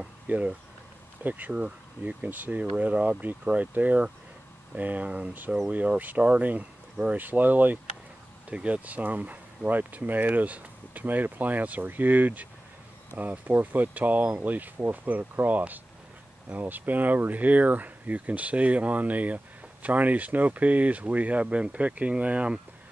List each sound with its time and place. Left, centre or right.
0.3 s speech: right